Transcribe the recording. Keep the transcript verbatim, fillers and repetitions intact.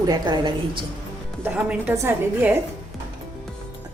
पुऱ्या करायला घ्यायचे. दहा मिनटं झालेली आहेत.